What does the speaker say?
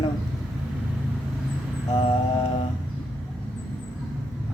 Ano?